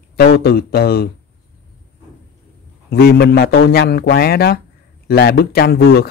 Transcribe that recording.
Tô từ từ. Vì mình mà tô nhanh quá đó là bức tranh vừa.